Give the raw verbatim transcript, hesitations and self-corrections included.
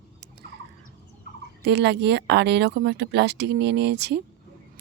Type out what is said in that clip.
তেল লাগিয়ে আর এরকম একটা প্লাস্টিক নিয়ে নিয়েছি।